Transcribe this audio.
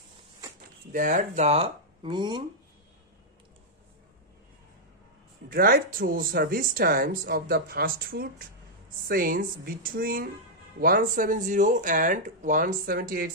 That the mean drive-through service times of the fast food chains between 170 and 178.